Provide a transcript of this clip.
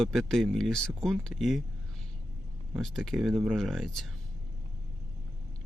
5 мілісекунд, і ось таке відображається.